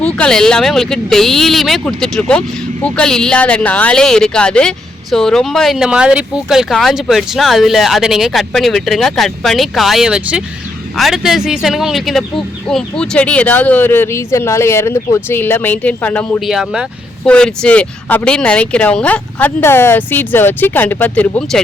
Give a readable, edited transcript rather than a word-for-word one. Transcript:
பூக்கள் எல்லாமே உங்களுக்கு டெய்லியுமே கொடுத்துட்ருக்கோம். பூக்கள் இல்லாத நாளே இருக்காது. ஸோ ரொம்ப இந்த மாதிரி பூக்கள் காஞ்சு போயிடுச்சுன்னா அதை நீங்கள் கட் பண்ணி விட்டுருங்க. கட் பண்ணி காய வச்சு அடுத்த சீசனுக்கு உங்களுக்கு இந்த பூச்செடி ஏதாவது ஒரு ரீசன்னால இறந்து போச்சு, இல்லை மெயின்டைன் பண்ண முடியாமல் போயிடுச்சு அப்படின்னு நினைக்கிறவங்க அந்த சீட்ஸை வச்சு கண்டிப்பாக திரும்பவும் செடி.